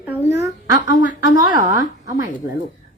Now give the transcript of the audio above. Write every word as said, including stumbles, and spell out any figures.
เอาเนาะ เอาเอามาเอาน้อยเหรอ เอาใหม่อีกเหรอลูก